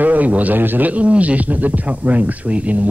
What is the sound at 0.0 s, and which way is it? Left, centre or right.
A man's voice, right.